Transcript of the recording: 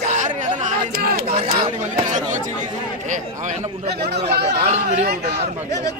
அவன் என்ன பண்றான்? காலேஜ் வெளியே விட்டான், யாரும் பார்க்கல.